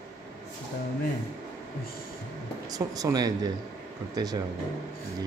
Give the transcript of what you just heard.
그 다음에 손에 이제 그걸 떼셔야 하고.